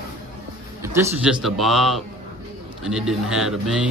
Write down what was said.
If this is just a bob and it didn't have the bean,